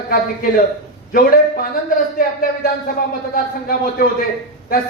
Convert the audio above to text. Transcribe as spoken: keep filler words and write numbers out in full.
सरकारने केलं. जेवढे पानंद रस्ते आपल्या विधानसभा मतदारसंघामध्ये होते त्या.